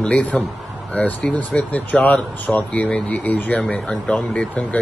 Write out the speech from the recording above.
Latham, Steven Smith ने 400 किए हुए जी एशिया में, और टॉम लेथम का।